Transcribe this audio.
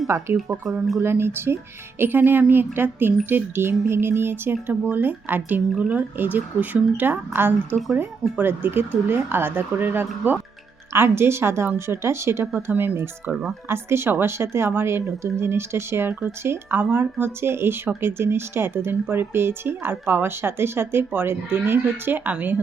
বাকি উপকরণগুলো নিচ্ছি। এখানে আমি একটা 3টে ডিম ভেঙে নিয়েছি একটা বলে, আর ডিমগুলোর এই যে কুসুমটা আলতো করে উপরের দিকে তুলে আলাদা করে রাখবো। আর যে সাদা অংশটা সেটা প্রথমে মিক্স করব। আজকে সবার সাথে আমার এই নতুন জিনিসটা শেয়ার করছি। আমার হচ্ছে এই শখের জিনিসটা এতদিন পরে পেয়েছি, আর পাওয়ার সাথে সাথে পরের দিনে হচ্ছে আমি।